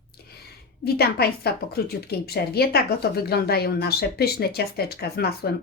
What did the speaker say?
Witam Państwa po króciutkiej przerwie. Tak oto wyglądają nasze pyszne ciasteczka z masłem.